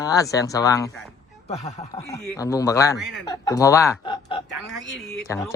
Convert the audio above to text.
แสงสว่าง มันบุงบักล้าน กุมภาวา จังฮักอีหลี จัง